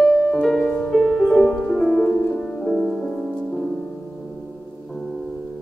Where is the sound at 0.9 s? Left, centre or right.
Centre.